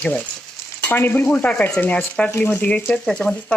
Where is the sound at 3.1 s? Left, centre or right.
Centre.